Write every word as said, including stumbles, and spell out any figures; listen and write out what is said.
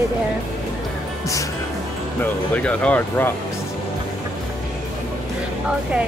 There. No, they got hard rocks. Okay.